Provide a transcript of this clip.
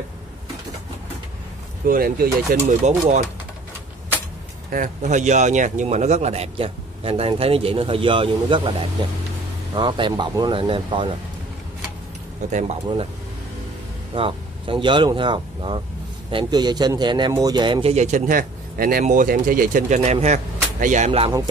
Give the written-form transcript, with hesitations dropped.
Cưa này em chưa vệ sinh, 14V ha, nó hơi dơ nha, nhưng mà nó rất là đẹp nha. Anh em thấy nó vậy nó hơi dơ nhưng nó rất là đẹp nha. Đó, tem bọng nó nè anh em coi nè, coi tem bọng nó nè, đúng không? Sáng giới luôn thấy không? Đó, em chưa vệ sinh thì anh em mua về em sẽ vệ sinh ha. Anh em mua thì em sẽ vệ sinh cho anh em ha. Bây giờ em làm không.